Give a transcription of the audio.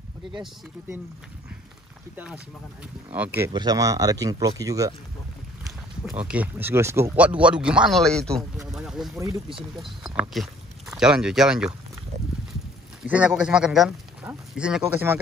Oke guys, ikutin kita ngasih makan anjing. Oke, bersama ada King Floki juga. Oke, let's go, let's go. Waduh, waduh, gimana lah itu? Banyak lumpur hidup di sini, guys. Oke, jalan Jo, jalan Jo. Bisanya kau kasih makan kan? Hah? Bisanya kau kasih makan.